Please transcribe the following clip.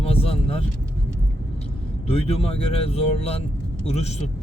Ramazanlar. Duyduğuma göre zorlan oruç.